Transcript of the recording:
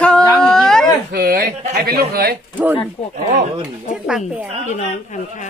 ลูกเขย ใครเป็นลูกเขย คุณ ครัวกลาง ชิดปากเปีย พี่น้องทานข้าว